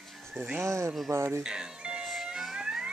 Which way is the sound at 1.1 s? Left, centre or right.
Right.